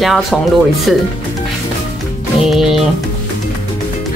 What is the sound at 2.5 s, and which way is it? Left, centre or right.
Speech, centre.